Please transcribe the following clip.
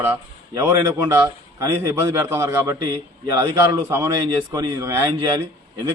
ఎవరు వినకుండా కనీసం ఇబ్బంది పెడుతున్నారు. కాబట్టి ఇలా అధికారులు సమన్వయం చేసుకొని న్యాయం చేయాలి.